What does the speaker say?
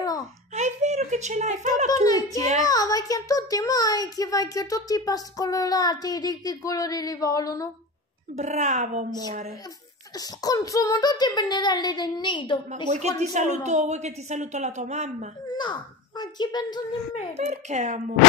Ah, è vero che ce l'hai, fallo a tutti, eh. No, vecchio a tutti, ma che vecchio tutti i pascololati di che colore li vogliono. Bravo, amore. Sconsumo tutti i pennarelli del nido. Ma vuoi che ti saluto la tua mamma? No, ma chi penso nemmeno. Perché, amore?